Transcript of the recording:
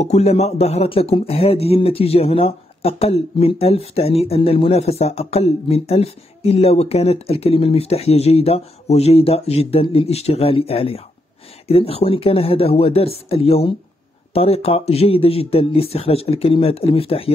وكلما ظهرت لكم هذه النتيجة هنا أقل من 1000 تعني أن المنافسة أقل من 1000، إلا وكانت الكلمة المفتاحية جيدة وجيدة جدا للاشتغال عليها. إذن إخواني، كان هذا هو درس اليوم، طريقة جيدة جدا لاستخراج الكلمات المفتاحية.